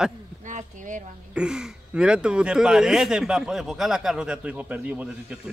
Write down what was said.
Nada que ver, mami. Mira tu futuro. Se parecen, va, puede enfocar la cara, o sea, tu hijo perdido, vos decís que tu